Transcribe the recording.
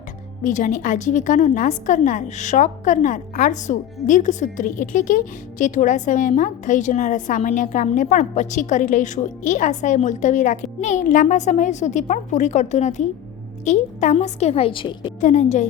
બીજાની આજીવિકાનો નાશ કરનાર, શોક કરનાર, આળસુ, દીર્ઘસૂત્રી એટલે કે જે થોડા સમયમાં થઈ જનારા સામાન્ય કામને પણ પછી કરી લઈશું એ આશાએ મુલતવી રાખીને લાંબા સમય સુધી પણ પૂરી કરતું નથી, એ તામસ કહેવાય છે. ધનંજય.